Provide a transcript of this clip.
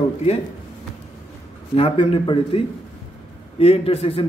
होती है, यहाँ पे हमने पढ़ी थी ए इंटरसेक्शन।